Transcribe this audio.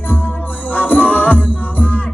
มาฟ้อนมาไหว้